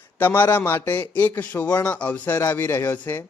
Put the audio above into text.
તમારા માટે એક સુવર્ણ અવસર આવી રહ્યો છે.